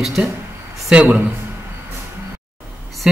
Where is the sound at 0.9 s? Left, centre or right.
Right.